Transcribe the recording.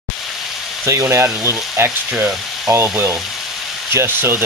So you want to add a little extra olive oil just so that